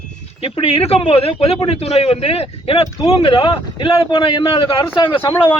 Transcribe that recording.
இப்படி இருக்கும்போது பொதுப்பணித்துறை வந்து ஏன்னா தூங்குதா இல்லாத போனா என்ன, அதுக்கு அரசாங்க சம்பளம்.